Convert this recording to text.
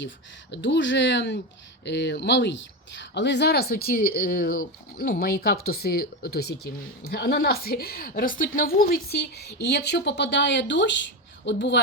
Дуже малий. Але зараз оці ну, мої кактуси, то есть ці ананаси ростуть на вулиці, і якщо попадає дощ, от буває.